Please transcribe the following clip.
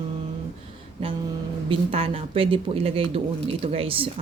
ng bintana, pwede po ilagay doon ito guys.